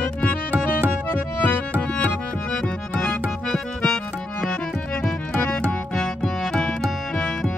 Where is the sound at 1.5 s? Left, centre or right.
Left.